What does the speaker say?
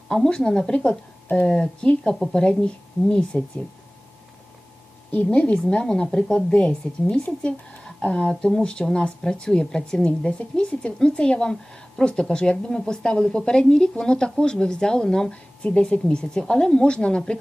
А можна, наприклад, кілька попередніх місяців. І ми візьмемо, наприклад, 10 місяців, тому що у нас працює працівник 10 місяців. Ну, це я вам просто кажу, якби ми поставили попередній рік, воно також би взяло нам ці 10 місяців. Але можна, наприклад,